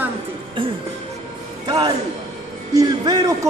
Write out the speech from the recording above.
Cari, il vero